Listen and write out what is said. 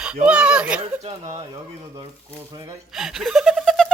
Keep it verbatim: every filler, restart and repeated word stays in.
여기가 넓잖아. 여기도 넓고 그러니까 이렇게.